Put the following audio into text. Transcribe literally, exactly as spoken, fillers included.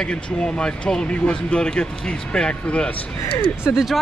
To him, I told him he wasn't going to get the keys back for this. So the driver.